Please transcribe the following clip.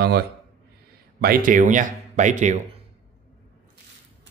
Mọi người. 7 triệu nha, 7 triệu.